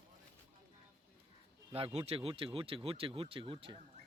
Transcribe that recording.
না, ঘুরছে ঘুরছে ঘুরছে ঘুরছে ঘুরছে ঘুরছে।